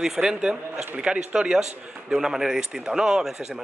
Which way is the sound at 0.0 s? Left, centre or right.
Centre.